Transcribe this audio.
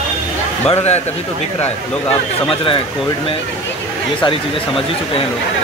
बढ़ रहा है तभी तो दिख रहा है, लोग आप समझ रहे हैं, कोविड में ये सारी चीज़ें समझ ही चुके हैं लोग।